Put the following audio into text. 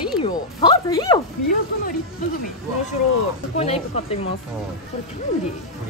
いいよ。あんたいいよ。美薬のリップグミ。面白い。こういうの一個買ってみます。これキャンディー。